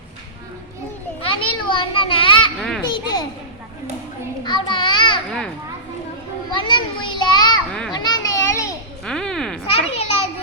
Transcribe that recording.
அணில் ஒன்னன. இது ஒன்னன் முயில ஒன்னன் எலி. சரியில்லை.